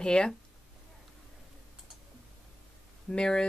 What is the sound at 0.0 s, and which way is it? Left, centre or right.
Speech, left.